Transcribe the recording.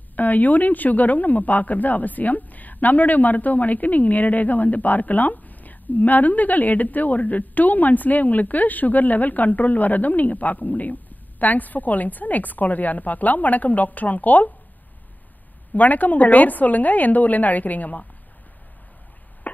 Urine சுகரும் நம்ம பார்க்கறது அவசியம். நம்மளுடைய மருத்துவமனைக்கு நீங்கள் நேரடியாக வந்து பார்க்கலாம். மருந்துகள் எடுத்து ஒரு 2 மந்த்ஸ்லேயே உங்களுக்கு sugar level control வரதும் நீங்கள் பார்க்க முடியும். Thanks for calling sir. Next caller யாருன்னு பார்க்கலாம். வணக்கம் டாக்டர் ஆன் கால். வணக்கம், உங்க பேர் சொல்லுங்க, எந்த ஊர்ல இருந்து அழைக்கிறீங்கம்மா?